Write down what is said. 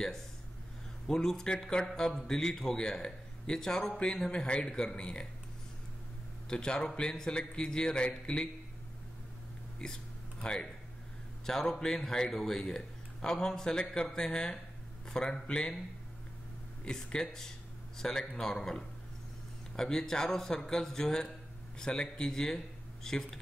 Yes, वो लूफ्टेड cut अब delete हो गया है। ये चारों प्लेन हमें हाइड करनी है, तो चारों प्लेन सेलेक्ट कीजिए, राइट क्लिक, इस हाइड, चारों प्लेन हाइड हो गई है। अब हम सेलेक्ट करते हैं front plane, sketch, select normal. अब ये चारों सर्कल्स जो है सेलेक्ट कीजिए, शिफ्ट।